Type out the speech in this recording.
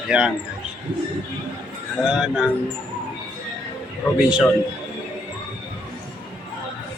Ayan guys. Yan ang Robinson.